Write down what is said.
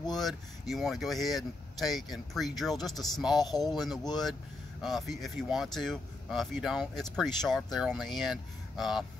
Wood, you want to go ahead and take and pre-drill just a small hole in the wood if you want to. If you don't, it's pretty sharp there on the end.